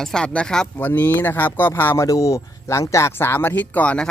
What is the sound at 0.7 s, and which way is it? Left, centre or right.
Speech, left.